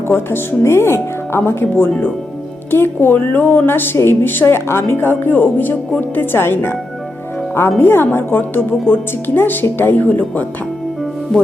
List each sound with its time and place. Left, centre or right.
0.3 s a woman's voice: left
3.9 s a woman's voice: left
4.4 s a woman's voice: left
7.8 s a woman's voice: left
10.1 s speech: left